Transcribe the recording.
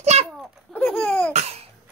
Left.